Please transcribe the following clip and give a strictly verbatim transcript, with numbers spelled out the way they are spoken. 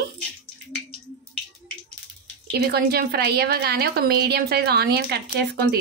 ఇవి కొంచెం ఫ్రై అవ్వగానే ఒక medium size onion cut చేసుకొని.